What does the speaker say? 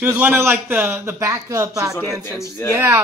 She was one of like the backup dancers. Yeah.